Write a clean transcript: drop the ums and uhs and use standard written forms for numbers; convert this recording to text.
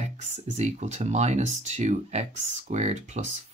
X is equal to minus 2x squared plus